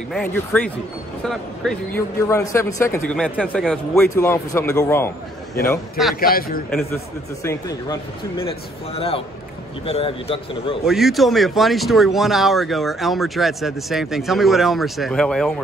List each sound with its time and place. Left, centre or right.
0.1 s speech: centre
6.1 s a man's voice: left
7.4 s speech: centre
10.9 s speech: centre